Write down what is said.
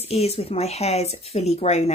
Is with my hairs fully grown.